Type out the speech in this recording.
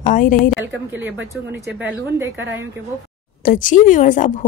आई रही। Welcome के लिए बच्चों को नीचे बैलून देकर आई हूँ कि वो। तो जी व्यूअर्स, अब।